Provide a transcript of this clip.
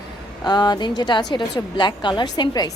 দেন যেটা আছে এটা হচ্ছে black colour, same price.